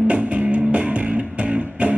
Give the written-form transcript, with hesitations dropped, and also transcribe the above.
(no speech)